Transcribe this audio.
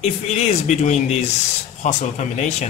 If it is between these possible combinations,